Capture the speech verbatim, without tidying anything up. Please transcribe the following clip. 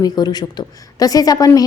करू शकतो. तसेच आपण.